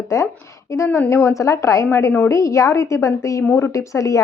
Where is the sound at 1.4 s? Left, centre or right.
Left.